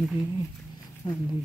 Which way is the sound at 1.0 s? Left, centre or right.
Left.